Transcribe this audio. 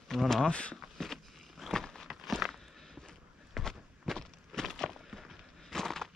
Run off.